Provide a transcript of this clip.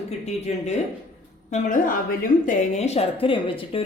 കിട്ടിയിട്ടുണ്ട്. നമ്മൾ അവലും തേങ്ങയും ശർക്കരയും വെച്ചിട്ട്.